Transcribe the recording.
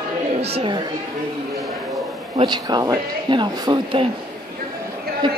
Here's their, what you call it, you know, food thing.